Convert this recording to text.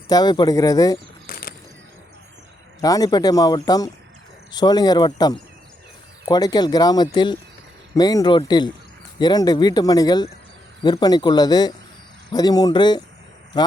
தேவைப்படுகிறது. ராணிப்பேட்டை மாவட்டம் சோளிங்கர் வட்டம் கொடைக்கல் கிராமத்தில் மெயின் ரோட்டில் 2 வீட்டு மனைகள் விற்பனைக்குள்ளது. 13.